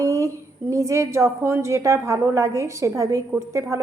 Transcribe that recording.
নিজের যখন যেটা ভালো লাগে সেভাবেই করতে ভালো।